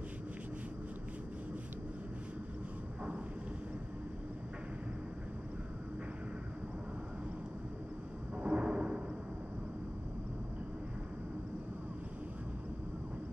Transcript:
(no speech)